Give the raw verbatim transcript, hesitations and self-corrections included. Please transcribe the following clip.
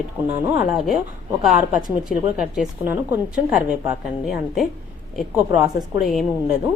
పెట్టుకున్నాను. అలాగే ఒక ఆరు పచ్చిమిర్చీలు కూడా కట్ చేసుకున్నాను. కొంచెం కరివేపాకండి, అంతే. ఎక్కువ ప్రాసెస్ కూడా ఏమి ఉండదు.